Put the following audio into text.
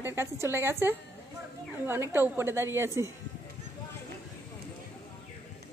কাছে চলে গেছে, আমি অনেকটা উপরে দাঁড়িয়ে আছি।